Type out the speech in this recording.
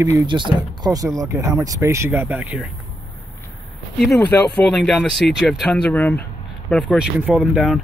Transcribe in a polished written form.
Give you just a closer look at how much space you got back here. Even without folding down the seats, you have tons of room, but of course you can fold them down.